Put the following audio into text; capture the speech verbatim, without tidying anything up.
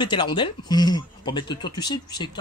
Péter la rondelle pour mettre autour, tu sais, du secteur.